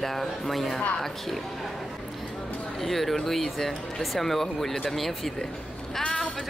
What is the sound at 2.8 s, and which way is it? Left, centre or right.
Speech, centre.